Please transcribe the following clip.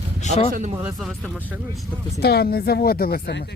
Що? А ви що, не могли завести машину? Чи то хтось Та не заводилася.